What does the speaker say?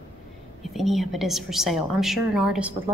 If any of it is for sale. I'm sure an artist would love.